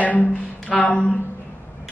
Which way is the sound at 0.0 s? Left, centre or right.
Left.